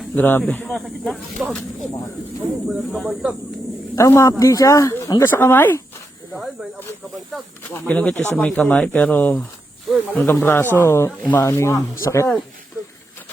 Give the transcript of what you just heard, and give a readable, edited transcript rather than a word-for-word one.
Grabe. Ay, umahapdi siya. Hanggang sa kamay. Kinagat siya sa may kamay pero hanggang braso umaano yung sakit.